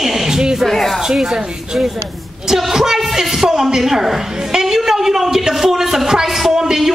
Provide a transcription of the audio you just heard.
Jesus, Jesus, Jesus. Till Christ is formed in her. And you know you don't get the fullness of Christ formed in you.